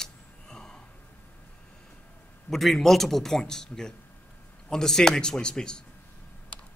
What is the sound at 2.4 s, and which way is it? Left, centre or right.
A man's voice, centre.